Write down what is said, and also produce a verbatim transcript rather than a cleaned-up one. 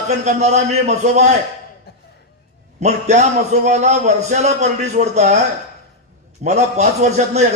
राखण करणारा मी म्हसोबा आहे. मग त्या म्हसोबाला वर्षाला परडी सोडताय, मला पाच वर्षात.